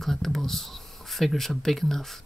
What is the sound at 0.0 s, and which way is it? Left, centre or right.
Speech, centre.